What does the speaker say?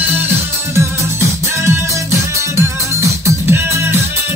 (no speech)